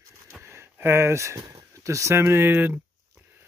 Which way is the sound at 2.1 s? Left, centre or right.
Right.